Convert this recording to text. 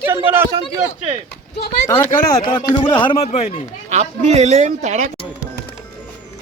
বলে অশান্তি হচ্ছে। তারা কারা? তারা তৃণমূলের হারমাত বাহিনী। আপনি এলেন, তারা।